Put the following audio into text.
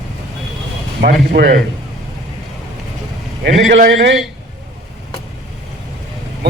మర్చిపోయాడు. ఎన్నికలైనాయి.